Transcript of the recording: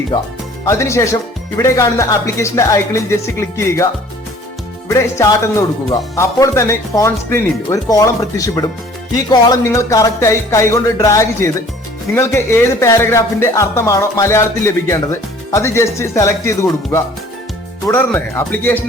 ചെയ്യുക. അതിനുശേഷം ഇവിടെ കാണുന്ന ആപ്ലിക്കേഷന്റെ ഐക്കണിൽ ജസ്റ്റ് ക്ലിക്ക് ചെയ്യുക. ഇവിടെ സ്റ്റാർട്ട് എന്ന് കൊടുക്കുക. അപ്പോൾ തന്നെ ഫോൺ സ്ക്രീനിൽ ഒരു കോളം പ്രത്യക്ഷപ്പെടും. ഈ കോളം നിങ്ങൾ കറക്റ്റായി കൈകൊണ്ട് ഡ്രാഗ് ചെയ്ത് നിങ്ങൾക്ക് ഏത് പാരഗ്രാഫിന്റെ അർത്ഥമാണോ മലയാളത്തിൽ ലഭിക്കേണ്ടത്, അത് ജസ്റ്റ് സെലക്ട് ചെയ്ത് കൊടുക്കുക. തുടർന്ന് ആപ്ലിക്കേഷൻ.